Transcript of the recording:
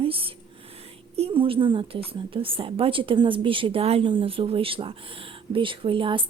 Ось. І можна натиснути. Все. Бачите, в нас більш ідеально внизу вийшла, більш хвиляста.